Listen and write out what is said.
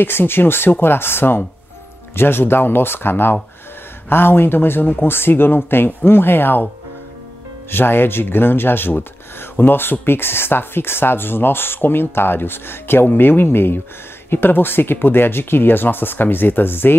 Que sentir no seu coração de ajudar o nosso canal. Ah, Wendel, mas eu não consigo, eu não tenho. R$1 já é de grande ajuda. O nosso Pix está fixado nos nossos comentários, que é o meu e-mail. E para você que puder adquirir as nossas camisetas.